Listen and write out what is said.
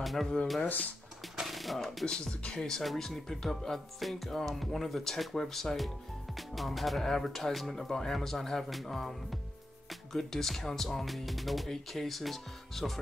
Nevertheless, this is the case I recently picked up. I think one of the tech website had an advertisement about Amazon having good discounts on the Note8 cases. So for